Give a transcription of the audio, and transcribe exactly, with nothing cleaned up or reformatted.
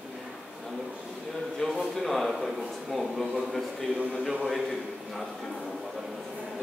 あの情報っていうのはやっぱりこうもうグローバル化していろんな情報を得てるなっていうのが分かりますね。